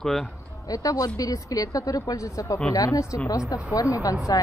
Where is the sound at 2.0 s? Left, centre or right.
Left.